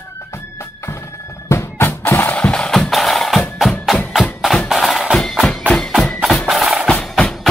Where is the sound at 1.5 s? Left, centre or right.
Left.